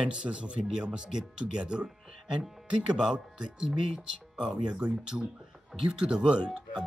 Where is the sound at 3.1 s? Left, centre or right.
Centre.